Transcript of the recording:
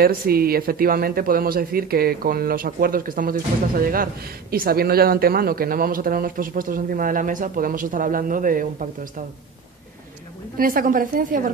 Si efectivamente podemos decir que con los acuerdos que estamos dispuestas a llegar y sabiendo ya de antemano que no vamos a tener unos presupuestos encima de la mesa, podemos estar hablando de un pacto de Estado. En esta comparecencia, por